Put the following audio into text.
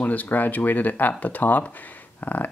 One is graduated at the top.